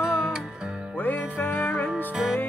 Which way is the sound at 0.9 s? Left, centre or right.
Left.